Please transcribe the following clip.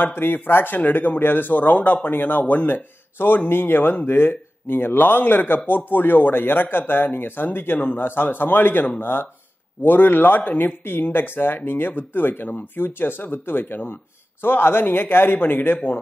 03 fraction எடுக்க முடியாது. So round of பண்ணீங்கன்னா 1. ஸோ நீங்கள் வந்து நீங்கள் லாங்கில் இருக்க போர்ட்ஃபோலியோவோட இறக்கத்தை நீங்கள் சந்திக்கணும்னா, சமாளிக்கணும்னா ஒரு லாட் நிஃப்டி இண்டெக்ஸை நீங்கள் விற்று வைக்கணும், ஃபியூச்சர்ஸை விற்று வைக்கணும். ஸோ அதை நீங்கள் கேரி பண்ணிக்கிட்டே போகணும்.